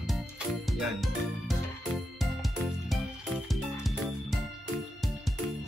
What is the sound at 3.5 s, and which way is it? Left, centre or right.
Music, centre.